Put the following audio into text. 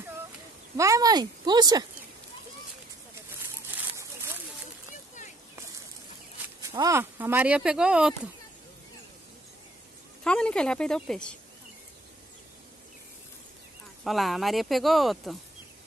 Vai, mãe, puxa. Ó, a Maria pegou outro. Calma, Nicole, vai perder o peixe. Olha lá, a Maria pegou outro.